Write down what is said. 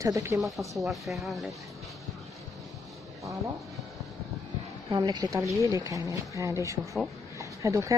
هذاك اللي ما فصور فيها ولات. Voilà، هام لك les tabliers اللي كاينين. هادي شوفوا هادو.